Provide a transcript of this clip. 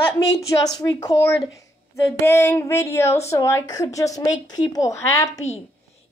Let me just record the dang video so I could just make people happy.